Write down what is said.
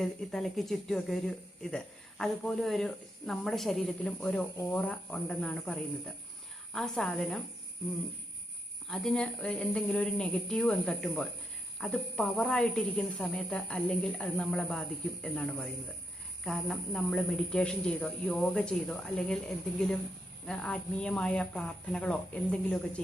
തലയ്ക്ക് ചുറ്റുമൊക്കെ ഒരു ഇത്, അതുപോലെ ഒരു നമ്മുടെ ശരീരത്തിലും ഒരു ഓറ ഉണ്ടെന്നാണ് പറയുന്നത്. ആ സാധനം അതിന് എന്തെങ്കിലും ഒരു നെഗറ്റീവ് വന്ന് തട്ടുമ്പോൾ അത് പവറായിട്ടിരിക്കുന്ന സമയത്ത് അല്ലെങ്കിൽ അത് നമ്മളെ ബാധിക്കും എന്നാണ് പറയുന്നത്. കാരണം നമ്മൾ മെഡിറ്റേഷൻ ചെയ്തോ യോഗ ചെയ്തോ അല്ലെങ്കിൽ എന്തെങ്കിലും ആത്മീയമായ പ്രാർത്ഥനകളോ എന്തെങ്കിലുമൊക്കെ.